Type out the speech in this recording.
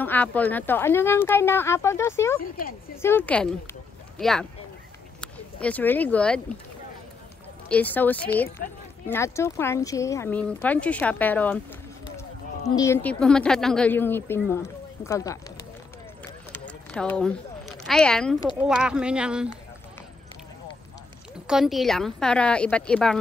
Apple na to. Ano nga ang kind ng apple to? Silk? Silken. Silken. Yeah. It's really good. It's so sweet. Not too crunchy. I mean, crunchy siya pero hindi yung tipo matatanggal yung ngipin mo. Yung kagat. So, ayan, kukuha kami ng konti lang para iba't ibang